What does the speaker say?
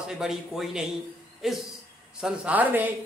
से बड़ी कोई नहीं। इस संसार में।